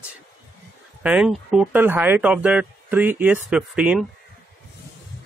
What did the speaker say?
And total height of the tree is 15.